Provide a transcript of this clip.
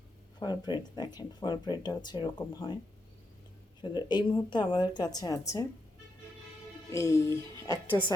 Foil print দেখেন, foil প্রিন্টটা হচ্ছে এরকম হয় সুন্দর। এই মুহূর্তে আমাদের কাছে আছে এই একটা।